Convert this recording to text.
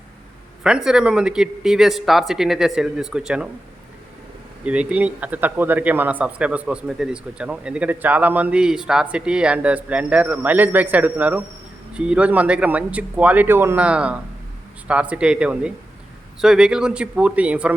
Friends, ఈరోజు మేము ముందుకి టీవీఎస్ స్టార్ సిటీని అయితే సేల్కి తీసుకొచ్చాను. ఈ వెహికల్ని అతి తక్కువ ధరకే మన సబ్స్క్రైబర్స్ కోసం అయితే తీసుకొచ్చాను. ఎందుకంటే చాలామంది star city and Splendor mileage bikes అడుగుతున్నారు. సో ఈరోజు మన దగ్గర మంచి క్వాలిటీ ఉన్న స్టార్ సిటీ అయితే ఉంది. సో ఈ వెహికల్ గురించి పూర్తి ఇన్ఫర్మేషన్.